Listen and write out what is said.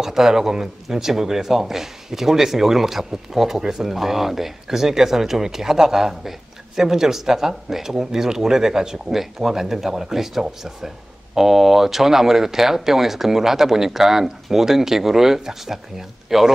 갖다 달라고 하면 눈치 보이고 그래서 이렇게 홀드 있으면 여기로 막 잡고 봉합하고 그랬었는데 교수님께서는 좀 이렇게 하다가 7-0 쓰다가 조금 needle도 오래돼가지고 봉합이 안 된다거나 그러신 적 없었어요? 저는 아무래도 대학병원에서 근무를 하다 보니까 모든 기구를 싹싹 그냥 여러